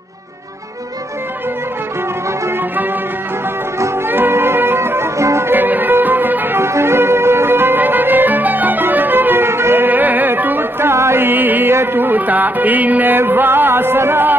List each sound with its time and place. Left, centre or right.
4.1 s music: right
5.1 s music: right
5.5 s music: right
6.6 s music: right
9.8 s music: right
11.2 s music: right
11.7 s music: right
13.2 s music: right